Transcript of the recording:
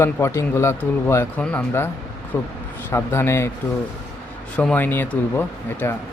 পটিংগুলা তুলবো এখন আমরা, খুব সাবধানে একটু সময় নিয়ে তুলবো এটা।